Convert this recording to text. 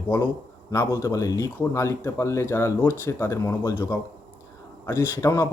বলো, না বলতে পারলে লিখো, না লিখতে পারলে যারা লড়ছে তাদের মনোবল যোগাও। আর যদি সেটাও না